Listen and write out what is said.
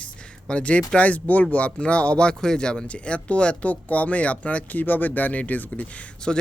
মানে যে প্রাইস বলবো আপনারা অবাক হয়ে যাবেন যে এত এত কমে আপনারা কিভাবে দেন এই ড্রেসগুলি। সো।